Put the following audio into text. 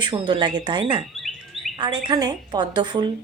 সুন্দর লাগে, তাই না? আর এখানে পদ্ম ফুল।